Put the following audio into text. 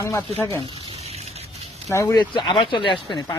মারতে থাকেন, নাই বুড়ি একটু আবার চলে আসবেন।